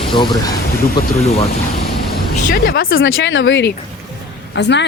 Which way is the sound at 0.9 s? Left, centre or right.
Left.